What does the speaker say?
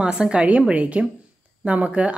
മാസം കഴിയുമ്പോഴേക്കും നമുക്ക്